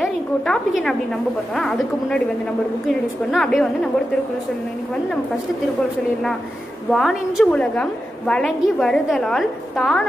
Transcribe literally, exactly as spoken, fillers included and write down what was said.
இப்போ டாபிக் என்ன அப்படின்னு நம்ம பார்த்தோம்னா, அதுக்கு முன்னாடி வந்து நம்ம ஒரு புக் இன்ட்ரடியூஸ் பண்ணோம். அப்படியே வந்து நம்ம ஒரு திருக்குறள் சொல்லணும். இன்னைக்கு வந்து நம்ம ஃபஸ்ட்டு திருக்குறள் சொல்லிடலாம். வானின்று உலகம் வழங்கி வருதலால் தான்.